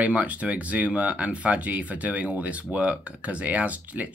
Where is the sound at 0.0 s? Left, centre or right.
Right.